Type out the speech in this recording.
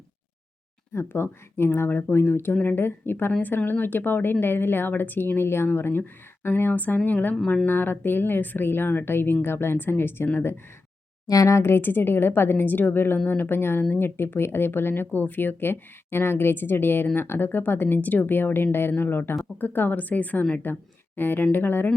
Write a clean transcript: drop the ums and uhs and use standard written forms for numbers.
അപ്പോൾ ഞങ്ങളവിടെ പോയി നോക്കി. ഒന്ന് രണ്ട് ഈ പറഞ്ഞ സ്ഥലങ്ങൾ നോക്കിയപ്പോൾ അവിടെ ഉണ്ടായിരുന്നില്ല, അവിടെ ചെയ്യണില്ല എന്ന് പറഞ്ഞു. അങ്ങനെ അവസാനം ഞങ്ങൾ മണ്ണാറത്തേൽ നഴ്സറിയിലാണ് കേട്ടോ ഈ വിങ്ക പ്ലാന്റ്സ് അന്വേഷിച്ചത്. ഞാൻ ആഗ്രഹിച്ച ചെടികൾ 15 രൂപയുള്ളൂന്ന് പറഞ്ഞപ്പോൾ ഞാനൊന്ന് ഞെട്ടിപ്പോയി. അതേപോലെ തന്നെ കോഫിയൊക്കെ ഞാൻ ആഗ്രഹിച്ച ചെടിയായിരുന്നു, അതൊക്കെ 15 രൂപയെ അവിടെ ഉണ്ടായിരുന്നുള്ളൂ കേട്ടോ. ഒക്കെ കവർ സൈസാണ് കേട്ടോ. രണ്ട് കളർ.